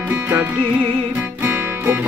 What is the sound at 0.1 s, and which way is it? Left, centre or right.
Music, right.